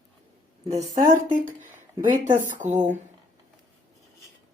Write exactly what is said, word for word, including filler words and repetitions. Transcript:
Десертик бите скло.